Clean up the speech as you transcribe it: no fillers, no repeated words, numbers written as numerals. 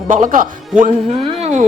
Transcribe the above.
บล็อกแล้วก็หุ่น